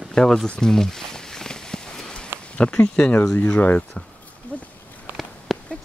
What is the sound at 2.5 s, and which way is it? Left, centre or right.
Speech, left.